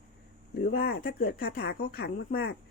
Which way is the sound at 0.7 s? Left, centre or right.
Left.